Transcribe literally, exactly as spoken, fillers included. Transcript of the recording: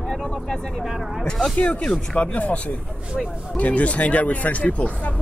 I don't know if that's any better. I Ok, ok, donc tu parles bien français. Oui. Can just hang out with French people.